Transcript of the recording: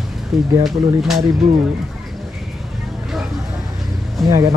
35.000. Ini agak.